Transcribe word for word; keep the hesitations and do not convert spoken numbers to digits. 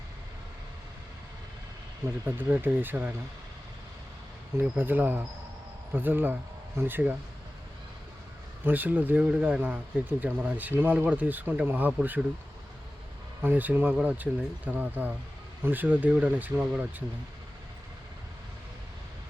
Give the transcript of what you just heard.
మరి పెద్దపీట వేశారు ఆయన. అందుకే ప్రజల ప్రజల మనిషిగా, మనుషుల్లో దేవుడిగా ఆయన కీర్తించారు. మరి ఆయన సినిమాలు కూడా తీసుకుంటే మహాపురుషుడు అనే సినిమా కూడా వచ్చింది. తర్వాత మనుషుల దేవుడు అనే సినిమా కూడా వచ్చింది.